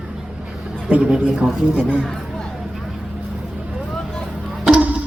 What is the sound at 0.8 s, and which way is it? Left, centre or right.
A man's voice, right.